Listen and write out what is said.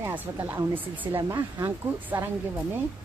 अस्पताल आउने सिलसिलामा हाङकु साराङ्गे भन्ने।